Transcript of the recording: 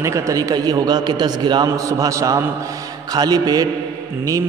का तरीका ये होगा कि 10 ग्राम सुबह शाम खाली पेट नीम।